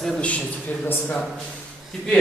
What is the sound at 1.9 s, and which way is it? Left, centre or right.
Speech, centre.